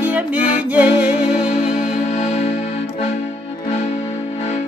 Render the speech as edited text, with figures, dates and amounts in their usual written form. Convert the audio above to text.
Времени.